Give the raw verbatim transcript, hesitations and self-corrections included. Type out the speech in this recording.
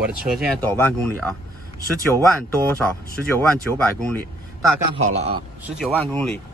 我的车现在多少万公里啊？十九万多少？十九万九百公里。大家看好了啊，十九万公里。